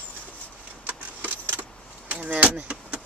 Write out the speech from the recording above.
And then